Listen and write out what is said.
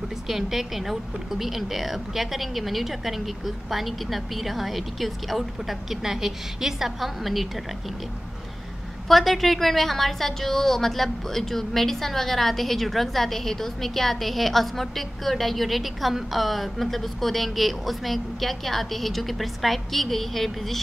इसके intake and output को भी क्या करेंगे, मॉनिटर करेंगे कि पानी कितना पी रहा है, ठीक है, उसकी आउटपुट अब कितना है, ये सब हम मॉनिटर रखेंगे। फर्दर ट्रीटमेंट में हमारे साथ जो मतलब जो मेडिसिन वगैरह आते हैं, जो ड्रग्स आते हैं, तो उसमें क्या आते हैं, ऑस्मोटिक डायूरेटिक हम मतलब उसको देंगे। उसमें क्या क्या आते हैं जो कि प्रिस्क्राइब की गई है।